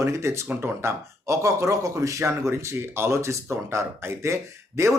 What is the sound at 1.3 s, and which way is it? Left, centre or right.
A man's voice, right.